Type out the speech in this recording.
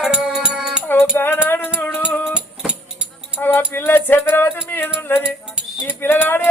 ఒకనాడు చూడు, ఆ పిల్ల చంద్రవతి మీద ఉన్నది. ఈ పిల్లగాడు.